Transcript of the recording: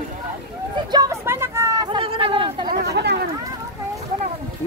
Si Joms ba naka... Talaga?